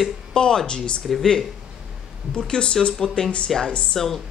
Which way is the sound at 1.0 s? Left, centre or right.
Centre.